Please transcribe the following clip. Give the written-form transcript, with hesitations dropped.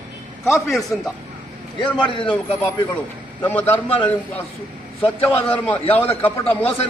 ಕಾಫಿರ್ಸ್ ಅಂತ. ಏನು ಮಾಡಿದ್ವಿ ನಾವು ಪಾಪಿಗಳು? ನಮ್ಮ ಧರ್ಮ ಸ್ವಚ್ಛವಾದ ಧರ್ಮ, ಯಾವುದೇ ಕಪಟ ಮೋಸ.